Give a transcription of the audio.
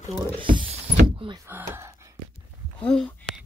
Door. Oh my god. Oh.